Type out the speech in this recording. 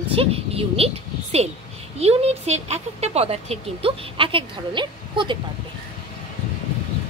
Unit cell. Unit sell এক একটা পদার্থের কিন্তু এক এক ধরনের হতে পারবে।